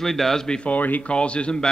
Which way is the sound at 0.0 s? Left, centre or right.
Centre.